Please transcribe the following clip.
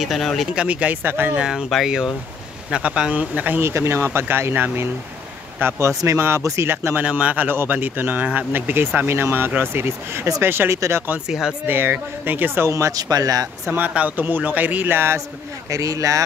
Dito na ulit kami guys sa kanang baryo. Nakahingi kami ng mga pagkain namin. Tapos may mga busilak naman ng mga kalooban dito na nagbigay sa amin ng mga groceries. Especially to the consihals there. Thank you so much pala sa mga tao tumulong. Kay Rila,